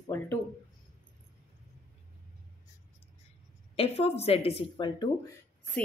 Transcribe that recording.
Equal to f of z is equal to C.